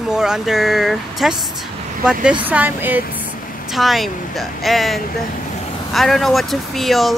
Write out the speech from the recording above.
More under test, but this time it's timed and I don't know what to feel.